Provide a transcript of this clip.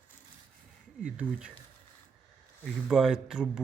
Ідуть, огибають трубу.